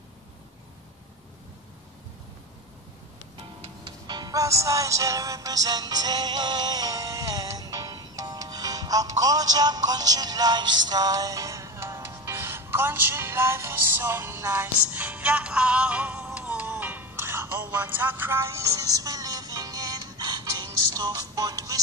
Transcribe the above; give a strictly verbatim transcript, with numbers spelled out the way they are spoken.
Ras Nigel representing a culture, country lifestyle. Country life is so nice, yeah. Oh, oh what a crisis we're living in. Things tough, but we.